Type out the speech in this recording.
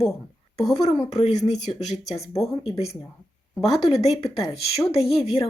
Богом. Поговоримо про різницю життя з Богом і без нього. Багато людей питають, що дає віра.